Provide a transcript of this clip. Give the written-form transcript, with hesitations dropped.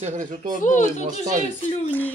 Грызть, вот то одну ему Фу, тут уже оставить. Слюни.